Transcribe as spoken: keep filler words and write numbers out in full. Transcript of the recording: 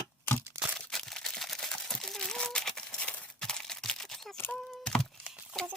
그 다음에 이렇게 해가지고.